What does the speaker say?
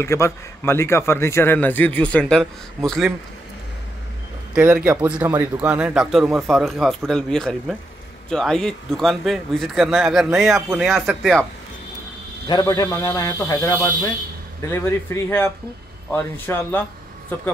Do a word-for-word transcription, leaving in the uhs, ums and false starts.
के पास मलिका फर्नीचर है, नज़ीर juice centre, मुस्लिम Taylor के अपोजिट हमारी दुकान है। डॉक्टर उमर फारूकी हॉस्पिटल भी है करीब में। तो आइए दुकान पे विज़िट करना है। अगर नहीं आपको नहीं आ सकते, आप घर बैठे मंगाना है तो हैदराबाद में डिलीवरी फ्री है आपको और इंशाअल्लाह सबका।